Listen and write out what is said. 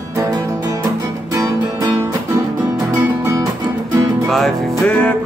Vai viver.